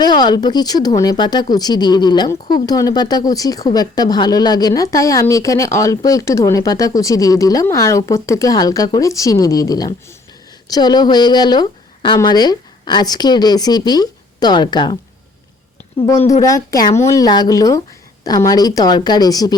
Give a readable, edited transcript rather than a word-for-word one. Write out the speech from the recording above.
অল্প কিছু ধনেপাতা কুচি দিয়ে দিলাম। খুব ধনেপাতা কুচি খুব একটা ভালো লাগে না, তাই আমি এখানে অল্প একটু ধনেপাতা কুচি দিয়ে দিলাম আর ওপর থেকে হালকা করে চিনি দিয়ে দিলাম। চলো, হয়ে গেল আমাদের আজকের রেসিপি তড়কা। বন্ধুরা, কেমন লাগলো আমার এই তড়কা রেসিপি?